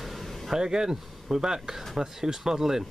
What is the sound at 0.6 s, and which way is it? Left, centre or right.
Speech, right.